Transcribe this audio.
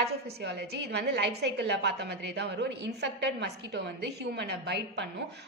Pathophysiology இது வந்து life சைக்கிளில் பார்த்த மாதிரி தான் வரும். ஒரு இன்ஃபெக்டட் மஸ்கிட்டோ வந்து ஹியூமனை பைட் பண்ணும்.